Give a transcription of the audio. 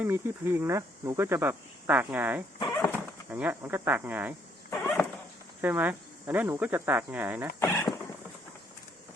ไม่มีที่พิงนะ หนูก็จะแบบตากหงาย อย่างเงี้ย มันก็ตากหงาย ใช่ไหม อันนี้หนูก็จะตากหงายนะ